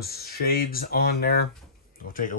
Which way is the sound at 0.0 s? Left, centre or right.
Left.